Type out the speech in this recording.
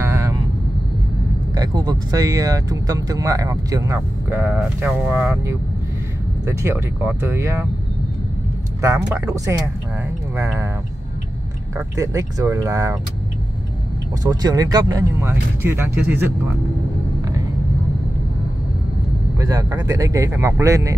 Cái khu vực xây trung tâm thương mại hoặc trường học, theo như giới thiệu thì có tới 8 bãi đỗ xe. Đấy, và các tiện ích rồi là một số trường lên cấp nữa, nhưng mà hình như đang chưa xây dựng các bạn. Đấy. Bây giờ các cái tiện ích đấy phải mọc lên đấy.